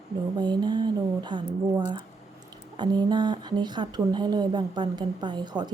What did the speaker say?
ดูใบหน้าดูฐานบัว อันนี้หน้าอันนี้ขาดทุนให้เลยแบ่งปันกันไปขอ